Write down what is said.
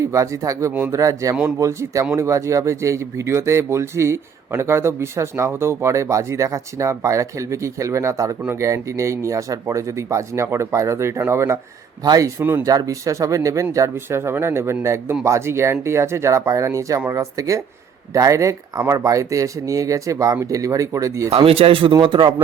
বাজি থাকবে বন্ধুরা, যেমন বলছি তেমনই বাজি হবে। যে এই ভিডিওতে বলছি অনেক হয়তো বিশ্বাস না হতেও পারে, বাজি দেখাচ্ছি না, পায়রা খেলবে কি খেলবে না তার কোনো গ্যারান্টি নেই। নিয়ে আসার পরে যদি বাজি না করে পায়রা তো রিটার্ন হবে না। ভাই শুনুন, যার বিশ্বাস হবে নেবেন, যার বিশ্বাস হবে না নেবেন না। একদম বাজি গ্যারান্টি আছে। যারা পায়রা নিয়েছে আমার কাছ থেকে ডাইরেক্ট আমার বাড়িতে এসে নিয়ে গেছে বা আমি ডেলিভারি করে দিয়েছি। আমি চাই শুধুমাত্র আপনার।